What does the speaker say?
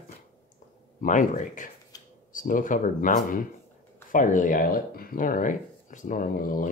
Mindrake. Snow-Covered Mountain. Fiery Islet. Alright. There's another one of the